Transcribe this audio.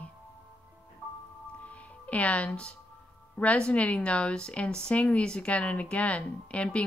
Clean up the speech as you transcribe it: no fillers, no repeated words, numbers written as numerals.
And resonating those and saying these again and again and being